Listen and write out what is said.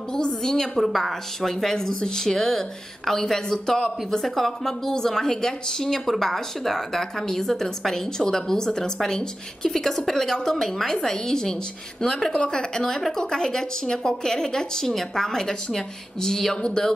Blusinha por baixo, ao invés do sutiã, ao invés do top, você coloca uma blusa, uma regatinha por baixo da camisa transparente ou da blusa transparente, que fica super legal também. Mas aí, gente, não é pra colocar regatinha, qualquer regatinha, tá? Uma regatinha de algodão.